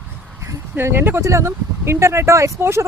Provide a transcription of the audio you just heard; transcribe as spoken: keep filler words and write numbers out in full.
എന്റെ കൊച്ചിലൊന്നും ഇന്റർനെറ്റോ എക്സ്പോഷറോ.